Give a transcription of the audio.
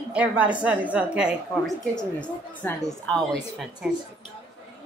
Everybody Sunday's okay. Carmen's Kitchen is Sunday is always fantastic.